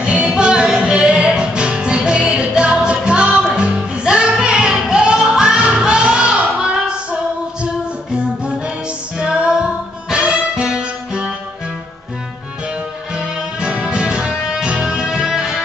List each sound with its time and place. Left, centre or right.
0.0 s music: centre
9.2 s music: centre
13.1 s music: centre